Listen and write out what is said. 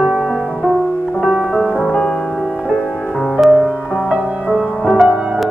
(no speech)